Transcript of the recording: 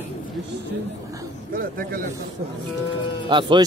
А, союш.